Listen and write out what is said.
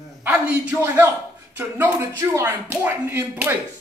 I need your help to know that you are important in place.